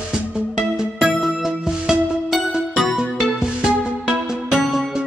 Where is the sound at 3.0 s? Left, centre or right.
Centre.